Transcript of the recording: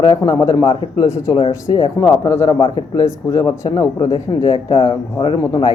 আমরা এখন আমাদের মার্কেট প্লেসে চলে আসছি। এখনও আপনারা যারা মার্কেট প্লেস খুঁজে পাচ্ছেন না, উপরে দেখেন যে একটা ঘরের মতন।